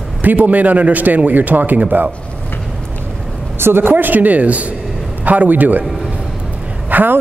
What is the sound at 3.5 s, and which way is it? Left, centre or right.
Speech, right.